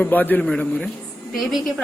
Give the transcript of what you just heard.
బాధ్యులు మేడం మరి? బేబీకి.